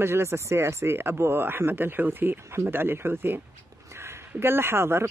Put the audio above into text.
المجلس السياسي أبو أحمد الحوثي، محمد علي الحوثي، قال له حاضر.